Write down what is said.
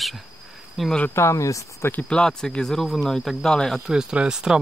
Mimo że tam jest taki placyk, jest równo i tak dalej, a tu jest trochę stromo.